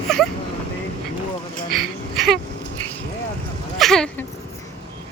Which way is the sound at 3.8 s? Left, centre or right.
Centre.